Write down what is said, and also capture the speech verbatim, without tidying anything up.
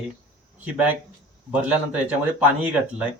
ही bag भरल्यानंतर याच्यामध्ये पाणीही घातलं आहे.